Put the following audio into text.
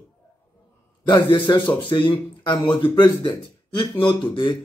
That's the essence of saying I must be president. If not today,